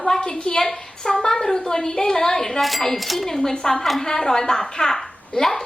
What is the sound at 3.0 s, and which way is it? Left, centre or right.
Speech, centre.